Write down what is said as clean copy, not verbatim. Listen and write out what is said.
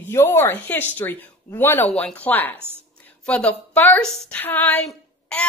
Your History 101 class. For the first time